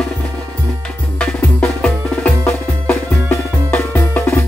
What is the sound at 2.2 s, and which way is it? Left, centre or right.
Music, left.